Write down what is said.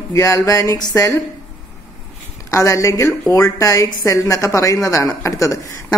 Galvanic cell, അതല്ലെങ്കിൽ voltaic cell എന്നൊക്കെ പറയുന്നതാണ്. അടുത്തത്.